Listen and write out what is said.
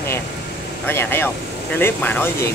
Nghe cả nhà thấy không? Cái clip mà nói chuyện.